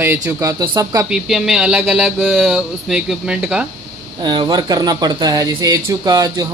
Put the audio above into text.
HU का, तो सबका PPM में अलग अलग उसमें इक्विपमेंट का वर्क करना पड़ता है। जैसे HU का जो।